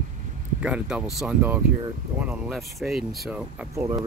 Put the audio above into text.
Got a double sundog here. The one on the left's fading, so I pulled over.